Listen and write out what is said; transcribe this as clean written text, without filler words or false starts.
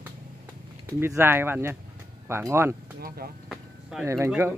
Cái mít dai các bạn nhé. Quả ngon. Cái này vành gốc.